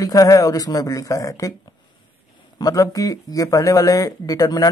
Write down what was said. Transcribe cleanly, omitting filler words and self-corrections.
लिखा है और इसमें भी लिखा है, ठीक। मतलब कि ये पहले वाले डिटर्मिनेंट।